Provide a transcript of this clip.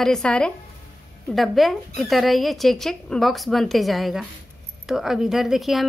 सारे सारे डब्बे की तरह ये check check box बनते जाएगा। तो अब इधर देखिए हम।